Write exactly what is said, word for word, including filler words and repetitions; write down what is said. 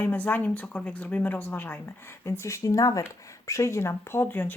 Zanim cokolwiek zrobimy, rozważajmy. Więc jeśli nawet przyjdzie nam podjąć